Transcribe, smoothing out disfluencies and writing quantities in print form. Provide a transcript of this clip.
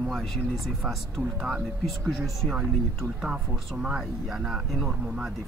Moi, je les efface tout le temps, mais puisque je suis en ligne tout le temps, forcément, il y en a énormément de